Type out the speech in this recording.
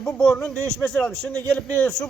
Bu borunun değişmesi lazım. Şimdi gelip bir su